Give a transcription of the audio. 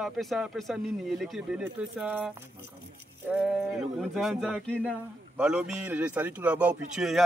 Pesa, pesa nini eleki ebele, pesa. Unzanza kina. Balobi, je salue tout là-bas au Pichu.